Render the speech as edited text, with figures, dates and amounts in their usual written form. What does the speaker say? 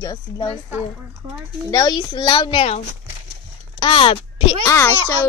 You're slow still. No, you slow now. I show.